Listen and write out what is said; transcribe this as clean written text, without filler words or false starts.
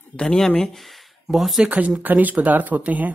धनिया में बहुत से खनिज पदार्थ होते हैं।